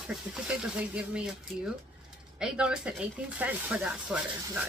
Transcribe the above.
Certificate, because they give me a few. $8.18 for that sweater. That